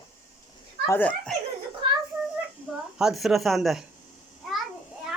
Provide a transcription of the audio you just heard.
Hadi. Gözü kansızlık bu. Hadi sıra sende. Yani.